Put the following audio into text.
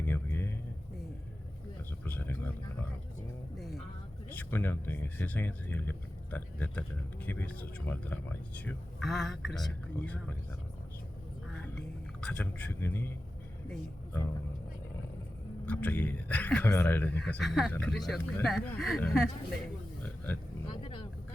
후에 그래서 부산행가도 나왔고 19년도에 세상에서 제일 예쁜 내 딸이라는 KBS 주말 드라마 있지요. 아, 그러셨군요. 네, 거기서 권의사로 나왔습니다. 아, 네. 가장 최근이 갑자기 카메라 이러니까 생각이 잘 안 나는데. 그러셨구나. 네. 뭐.